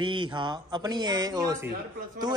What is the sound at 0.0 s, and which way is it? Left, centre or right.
Speech, centre.